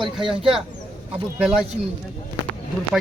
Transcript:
Khaiya hinkhe abo belai chini.